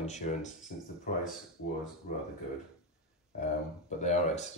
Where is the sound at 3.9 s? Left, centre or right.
Left.